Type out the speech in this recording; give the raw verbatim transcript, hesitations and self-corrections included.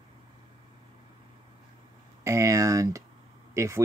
And if we